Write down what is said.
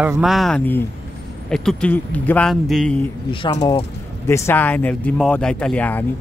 Armani e tutti i grandi, diciamo, designer di moda italiani.